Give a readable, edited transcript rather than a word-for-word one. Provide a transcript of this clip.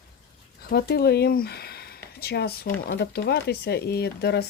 Хватило їм часу адаптуватися і дорости.